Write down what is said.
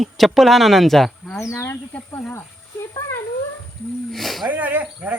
चप्पल हा नानांचा. हा, नानांचं चप्पल हा.